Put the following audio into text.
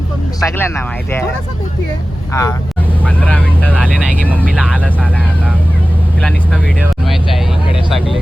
सगळ्यांना माहिती आहे. थोडासा देते. हा, 15 मिनिटं झाले नाही की मम्मीला आलंच आलाय. आता तिला नुसता व्हिडिओ बनवायचा आहे. इकडे सगळे.